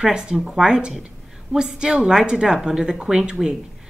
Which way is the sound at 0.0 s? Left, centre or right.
Centre.